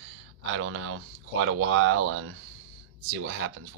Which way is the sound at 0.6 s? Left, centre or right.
Right.